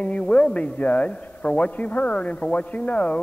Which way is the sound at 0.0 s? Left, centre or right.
Left.